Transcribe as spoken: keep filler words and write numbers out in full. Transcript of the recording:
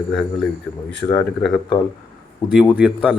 അനുഗ്രഹങ്ങൾ ലഭിക്കുന്നു. ഈശ്വരാനുഗ്രഹത്താൽ പുതിയ പുതിയ തല.